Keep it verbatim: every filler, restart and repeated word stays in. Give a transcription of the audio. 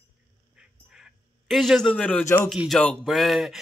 It's just a little jokey joke, bruh.